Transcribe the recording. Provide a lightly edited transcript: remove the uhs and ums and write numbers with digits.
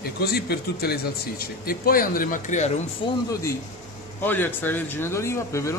E così per tutte le salsicce. E poi andremo a creare un fondo di olio extravergine d'oliva, peperoncino.